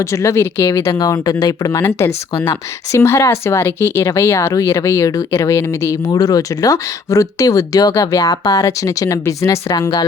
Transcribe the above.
రోజుల్లో వీరికి ఏ విధంగా ఉంటుందో ఇప్పుడు మనం తెలుసుకుందాం. సింహరాశి వారికి 26, 27, 28 ఈ 3 రోజుల్లో వృత్తి, ఉద్యోగ, వ్యాపార, చిన్న చిన్న బిజినెస్ రంగాల్లో.